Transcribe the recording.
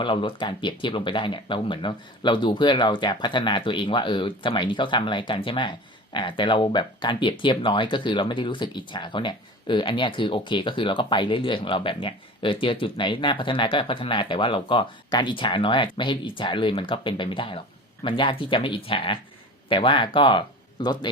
เราลดการเปรียบเทียบลงไปได้เนี่ยเราเหมือนเราดูเพื่อเราจะพัฒนาตัวเองว่าเออสมัยนี้เขาทำอะไรกันใช่ไหมแต่เราแบบการเปรียบเทียบน้อยก็คือเราไม่ได้รู้สึกอิจฉาเขาเนี่ยเอออันเนี้ยคือโอเคก็คือเราก็ไปเรื่อยๆของเราแบบเนี้ยเออเจอจุดไหนน่าพัฒนาก็พัฒนาแต่ว่าเราก็การอิจฉาน้อยไม่ให้อิจฉาเลยมันก็เป็นไปไม่ได้หรอกมันยากที่จะไม่อิจฉาแต่ว่าก็ลด